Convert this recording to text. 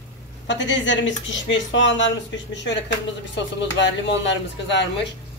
Patateslerimiz pişmiş, soğanlarımız pişmiş. Şöyle kırmızı bir sosumuz var. Limonlarımız kızarmış.